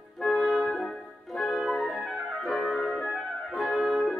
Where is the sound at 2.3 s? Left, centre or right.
Centre.